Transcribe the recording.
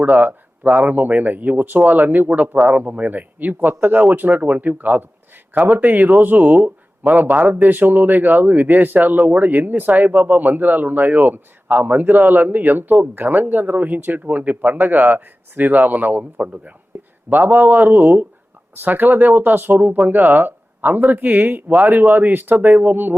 కూడా ప్రారంభమైనాయి. ఈ ఉత్సవాలన్నీ కూడా ప్రారంభమైనాయి. ఇవి కొత్తగా వచ్చినటువంటివి కాదు. కాబట్టి ఈరోజు మన భారతదేశంలోనే కాదు, విదేశాల్లో కూడా ఎన్ని సాయిబాబా మందిరాలు ఉన్నాయో ఆ మందిరాలన్నీ ఎంతో ఘనంగా నిర్వహించేటువంటి పండగ శ్రీరామనవమి పండుగ. బాబావారు సకల దేవతా స్వరూపంగా అందరికీ వారి వారి ఇష్టదైవం.